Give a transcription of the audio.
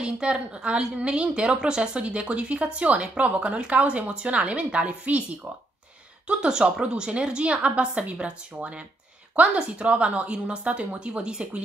nell'intero processo di decodificazione e provocano il caos emozionale, mentale e fisico. Tutto ciò produce energia a bassa vibrazione. Quando si trovano in uno stato emotivo disequilibrato,